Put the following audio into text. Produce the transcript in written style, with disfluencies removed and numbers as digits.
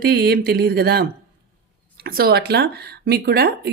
ఏం తెలియదు కదా. సో అట్లా మీకు కూడా.